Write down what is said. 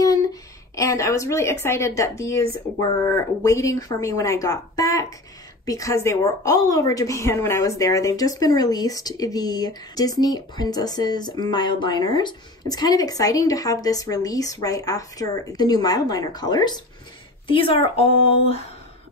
And I was really excited that these were waiting for me when I got back because they were all over Japan when I was there. They've just been released, the Disney Princesses Mildliners. It's kind of exciting to have this release right after the new Mildliner colors. These are all